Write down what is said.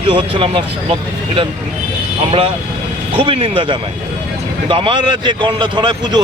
হচ্ছে না, এটা আমরা খুবই নিন্দা জানাই। কিন্তু আমার রাজ্যে গন্ডাছড়ায় পুজো।